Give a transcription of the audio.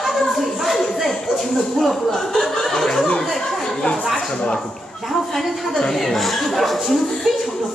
他的嘴巴也在不停的咕噜咕噜，不知道在表达什么。然后反正他的脸呢，就表情非常的。